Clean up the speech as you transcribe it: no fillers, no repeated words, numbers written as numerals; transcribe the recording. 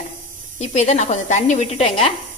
இப்போ இதை நான் கொஞ்சம் தண்ணி விட்டுட்டேங்க.